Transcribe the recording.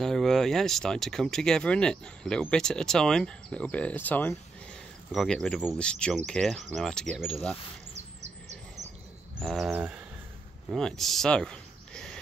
So yeah, it's starting to come together, isn't it? A little bit at a time, a little bit at a time. I've got to get rid of all this junk here. I know how to get rid of that. Right, so.